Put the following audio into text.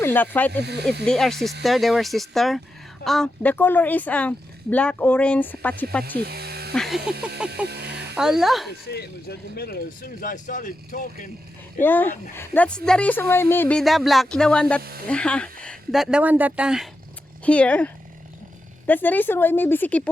Will not fight if they are sister, they were sister. The color is black, orange, patchy patchy. Allah. You see, it was in the middle. As soon as I started talking, Yeah, that's the reason why maybe the black, the one that here. That's the reason why maybe si keep.